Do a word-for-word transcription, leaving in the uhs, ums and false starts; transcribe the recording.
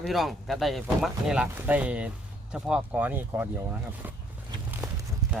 พี่น้องก็ได้ประมาณนี่ละได้เฉพาะกอนี่กอเดียวนะครับ